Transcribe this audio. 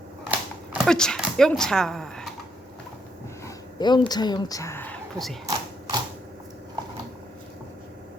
으차, 영차. 영차, 영차. 보세요.